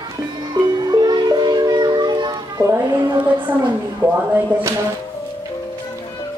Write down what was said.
ご来園のお客様にご案内いたします。